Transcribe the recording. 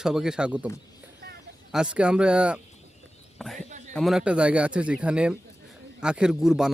সবাইকে স্বাগতম। আজকে আমরা এমন একটা জায়গা আছে যেখানে আখের গুড় বানা।